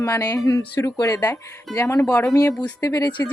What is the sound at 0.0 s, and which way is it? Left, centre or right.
A woman's voice, left.